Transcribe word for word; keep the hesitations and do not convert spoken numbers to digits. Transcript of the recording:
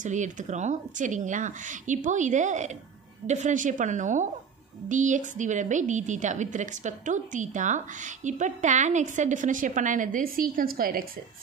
சொல்லி எடுத்துக்கிறோம், சரிங்களா? இப்போது இதை டிஃப்ரென்ஷியேட் பண்ணணும். Dx divide by d theta with respect to theta. இப்போ டேன் எக்ஸை டிஃப்ரென்ஷியேட் பண்ணால் என்னது? Secant square x.